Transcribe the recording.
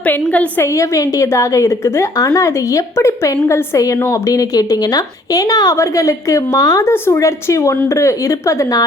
பெண்கள் செய்ய வேண்டியதாக இருக்குது. ஆனால் இது எப்படி பெண்கள் செய்யணும் அப்படின்னு கேட்டிங்கன்னா, ஏன்னா அவர்களுக்கு மாத சுழற்சி ஒன்று இருப்பதனால.